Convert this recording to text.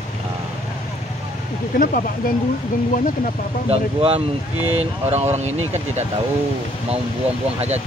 Kenapa Pak? Gangguannya kenapa Pak? Gangguan mungkin orang-orang ini kan tidak tahu mau buang-buang hajat.